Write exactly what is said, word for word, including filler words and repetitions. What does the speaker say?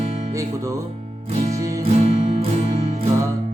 A 코드. 이제는 우리가.